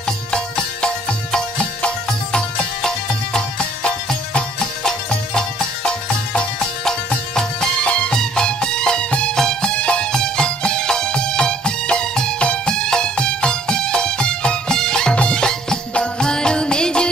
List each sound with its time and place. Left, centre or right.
0.3 s music: left
3.3 s music: left
5.9 s music: left
8.1 s music: left
9.3 s music: centre
9.6 s music: left
10.1 s music: left